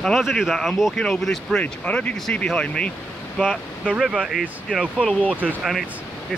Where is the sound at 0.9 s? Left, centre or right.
Centre.